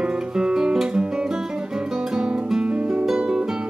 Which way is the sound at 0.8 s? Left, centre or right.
Centre.